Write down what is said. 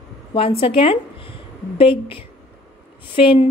Once again, big fin.